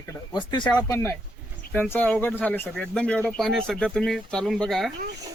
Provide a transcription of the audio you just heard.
इकडं वस्ती शाळा पण नाही, त्यांचं अवघड झाले सर एकदम. एवढं पाणी सध्या तुम्ही चालून बघा.